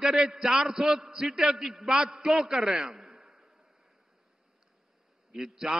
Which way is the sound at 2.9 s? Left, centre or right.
Centre.